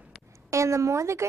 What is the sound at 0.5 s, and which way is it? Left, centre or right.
Speech, right.